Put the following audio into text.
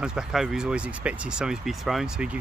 Comes back over, he's always expecting something to be thrown, so he gives